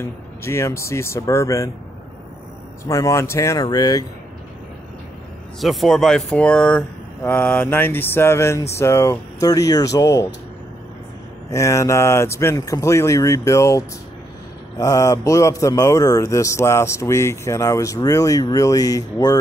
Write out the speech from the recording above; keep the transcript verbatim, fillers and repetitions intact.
G M C Suburban. It's my Montana rig. It's a four by four, uh, ninety-seven, so thirty years old. And uh, it's been completely rebuilt. Uh, blew up the motor this last week, and I was really, really worried.